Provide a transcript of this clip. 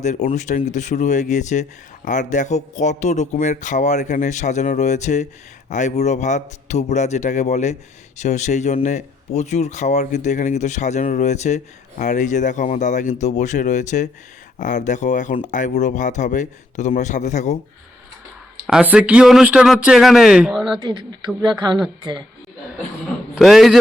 অনুষ্ঠান কিন্তু শুরু হয়ে গিয়েছে। আর দেখো কত রকমের খাবার এখানে সাজানো রয়েছে। আইবুড়ো ভাত, থুবড়া যেটাকে বলে, সেই জন্যে প্রচুর খাবার কিন্তু এখানে কিন্তু সাজানো রয়েছে। আর এই যে দেখো আমার দাদা কিন্তু বসে রয়েছে। আর দেখো এখন আইবুড়ো ভাত হবে, তো তোমরা সাথে থাকো। আজকে কি অনুষ্ঠান হচ্ছে এখানে? থুবড়া খাওয়ানো হচ্ছে। তো এই যে।